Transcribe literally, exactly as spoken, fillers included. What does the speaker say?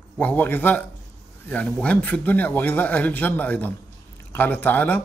وهو غذاء يعني مهم في الدنيا وغذاء أهل الجنة أيضا. قال تعالى: